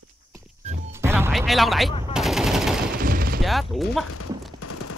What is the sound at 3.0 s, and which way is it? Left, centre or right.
Gunshot, right.